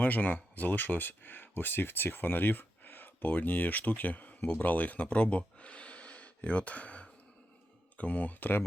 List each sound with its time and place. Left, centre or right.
0.0 s speech: left